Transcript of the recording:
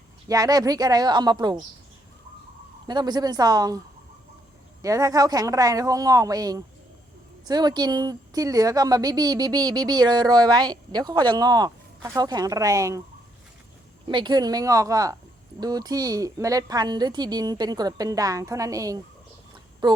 อยากได้พริกอะไรก็เอามาปลูก ไม่ต้องไปซื้อเป็นซอง เดี๋ยวถ้าเขาแข็งแรงเดี๋ยวเขางอกมาเอง ซื้อมากินที่เหลือก็เอามาบี้บี้บี้บี้บี้บี้โรยโรยไว้ เดี๋ยวเขาก็จะงอก ถ้าเขาแข็งแรง ไม่ขึ้นไม่งอกก็ดูที่เมล็ดพันธุ์หรือที่ดินเป็นกรดเป็นด่างเท่านั้นเอง